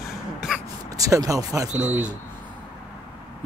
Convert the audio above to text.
A £10 fine for no reason.